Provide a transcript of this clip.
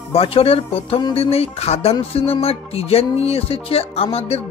বছরের প্রথম দিনেই খাদান সিনেমার টিজার নিয়ে এসেছে আমাদের।